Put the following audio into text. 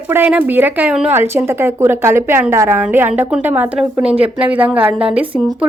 ఎప్పుడైనా బీరకాయను అలచింతకాయ కూర కలిపి అండారా అండి? అండకుంటే మాత్రం ఇప్పుడు నేను చెప్పిన విధంగా అండండి. సింపుల్.